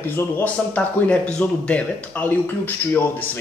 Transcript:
Epizodu 8, tako i na epizodu 9, ali uključit ću i ovde sve.